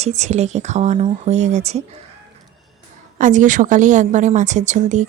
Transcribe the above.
ছেলেকে খাওয়ানো হয়ে গেছে। আজকে সকালেই একবারে মাছের ঝোল দিয়ে।